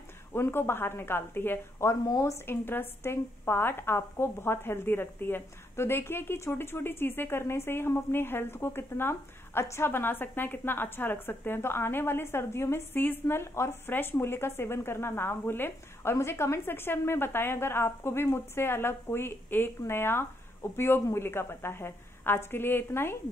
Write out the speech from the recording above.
उनको बाहर निकालती है और most interesting part, आपको बहुत हेल्दी रखती है। तो देखिए कि छोटी छोटी चीजें करने से ही हम अपनी हेल्थ को कितना अच्छा बना सकते हैं, कितना अच्छा रख सकते हैं। तो आने वाली सर्दियों में सीजनल और फ्रेश मूली का सेवन करना ना भूलें और मुझे कमेंट सेक्शन में बताएं अगर आपको भी मुझसे अलग कोई एक नया उपयोग मूली का पता है। आज के लिए इतना ही।